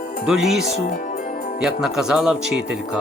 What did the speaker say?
До лісу, як наказала вчителька.